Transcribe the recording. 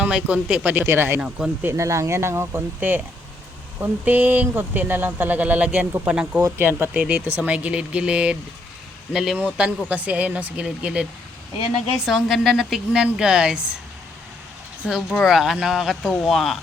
May konti pa tira. Ano, konti na lang. Yan ang oh, konti. Konting, konti na lang talaga. Lalagyan ko pa ng coat yan. Pati dito sa may gilid-gilid. Nalimutan ko kasi ayun oh, sa gilid-gilid. Ayan na guys, oh, ang ganda na tignan guys. Sobra, nakakatuwa.